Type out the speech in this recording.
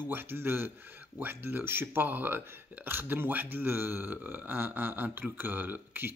واحد je sais pas، خدم واحد un truc qui.